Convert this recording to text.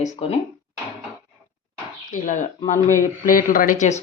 వేసుకొని ఇలాగ మనం ఈ ప్లేట్లు రెడీ.